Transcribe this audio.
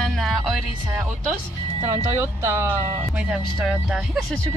Olen Airise autos, tal on Toyota, ma ei tea, mis Toyota, igastahes.